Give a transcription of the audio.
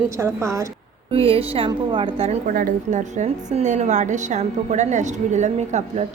చాలా ఫాస్ట్. ఏ షాంపూ వాడతారని కూడా అడుగుతున్నారు ఫ్రెండ్స్. నేను వాడే షాంపూ కూడా నెక్స్ట్ వీడియోలో మీకు అప్లోడ్.